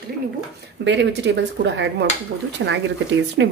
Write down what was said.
ನೀವು ಬೇರೆ ವೆಜಿಟೇಬಲ್ಸ್ ಕೂಡ ಆ್ಯಡ್ ಮಾಡ್ಕೋಬೋದು, ಚೆನ್ನಾಗಿರುತ್ತೆ ಟೇಸ್ಟ್. ನೀವು.